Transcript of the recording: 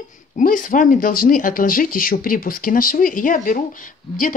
Мы с вами должны отложить еще припуски на швы. Я беру где-то